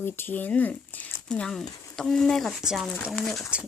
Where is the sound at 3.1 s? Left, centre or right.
Centre.